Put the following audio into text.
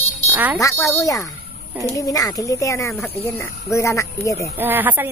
ᱟᱨ? ᱫᱟᱜ ᱠᱚ ᱟᱹᱜᱩᱭᱟ᱾ ᱴᱷᱤᱞᱤ ᱢᱮᱱᱟᱜᱼᱟ, ᱴᱷᱤᱞᱤ ᱛᱮ ᱚᱱᱟ ᱤᱭᱟᱹ ᱨᱮᱱᱟᱜ, ᱜᱚᱭᱨᱟ ᱨᱮᱱᱟᱜ ᱤᱭᱟᱹ ᱛᱮ᱾ ᱦᱮᱸ, ᱦᱟᱥᱟ।